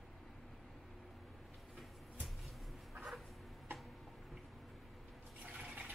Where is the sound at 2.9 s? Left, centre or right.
Centre.